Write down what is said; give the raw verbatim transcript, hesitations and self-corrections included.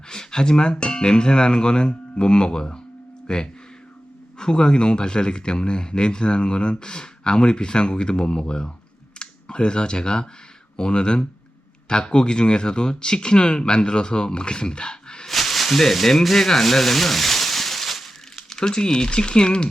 하지만 냄새 나는 거는 못 먹어요. 왜? 후각이 너무 발달했기 때문에 냄새 나는 거는 아무리 비싼 고기도 못 먹어요. 그래서 제가 오늘은 닭고기 중에서도 치킨을 만들어서 먹겠습니다. 근데 냄새가 안 나려면 솔직히 이 치킨.